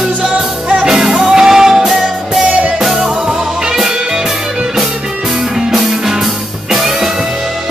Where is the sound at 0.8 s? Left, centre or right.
Centre.